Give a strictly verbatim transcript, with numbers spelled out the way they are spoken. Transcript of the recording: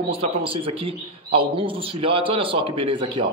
Vou mostrar pra vocês aqui alguns dos filhotes. Olha só que beleza aqui, ó.